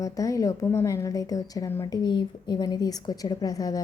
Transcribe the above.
తర్వాత ఈ లోపు మా మేనల్లుడు అయితే వచ్చాడనమాట. ఇవన్నీ తీసుకొచ్చాడు ప్రసాదాలు.